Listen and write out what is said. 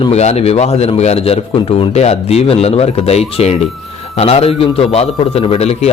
కానీ వివాహ దినము కానీ జరుపుకుంటూ ఉంటే ఆ దీవెనలను వారికి దయచేయండి. అనారోగ్యంతో బాధపడుతున్న బిడ్డలకి